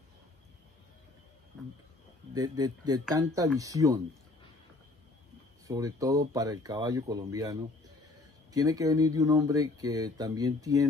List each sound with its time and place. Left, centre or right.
2.3 s speech: centre
5.7 s speech: centre
8.5 s speech: centre